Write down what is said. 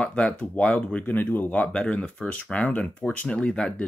That the Wild were going to do a lot better in the first round. Unfortunately, that did